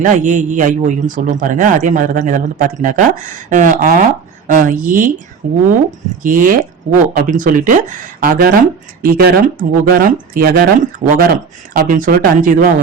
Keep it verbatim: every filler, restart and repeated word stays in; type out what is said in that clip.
ஏ இ ஐ ஓ யூன்னு சொல்லுவோம் பாருங்க. அதே மாதிரி தாங்க இதில் வந்து பார்த்தீங்கன்னாக்கா ஆ, இ, உ, ஏ, ஓ அப்படின்னு சொல்லிட்டு அகரம், இகரம், உகரம், எகரம், ஒகரம் அப்படின்னு சொல்லிட்டு அஞ்சு இதுவாக.